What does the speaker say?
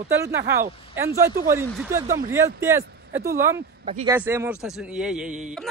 হোটেলত নাখাওঁ, এনজয়টো কৰিম, যিটো একদম ৰিয়েল টেষ্ট সেইটো ল'ম। বাকী গাইছ, এই মোৰ চাইচোন, ইয়ে।